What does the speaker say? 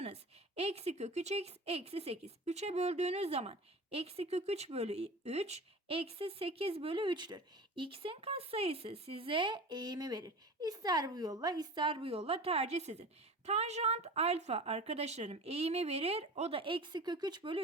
Eksi kök 3x eksi 8. 3'e böldüğünüz zaman eksi kök 3 bölü 3 eksi 8 bölü 3'tür. X'in katsayısı size eğimi verir. İster bu yolla ister bu yolla, tercih sizin. Tanjant alfa arkadaşlarım eğimi verir. O da eksi kök 3 bölü